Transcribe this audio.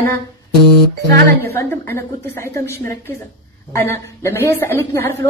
أنا فعلا يا فندم أنا كنت ساعتها مش مركزه. أنا لما هي سألتني عارفه.